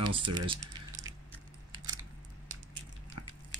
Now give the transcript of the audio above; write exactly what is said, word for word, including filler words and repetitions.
Else there is.